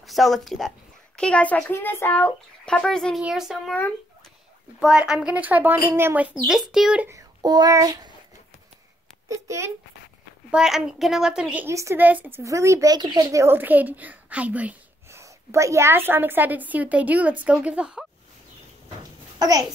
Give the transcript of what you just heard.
So let's do that. Okay guys, so I cleaned this out. Pepper's in here somewhere. But I'm going to try bonding them with this dude or this dude. But I'm going to let them get used to this. It's really big compared to the old cage. Hi, buddy. But yeah, so I'm excited to see what they do. Let's go give the hug. Okay,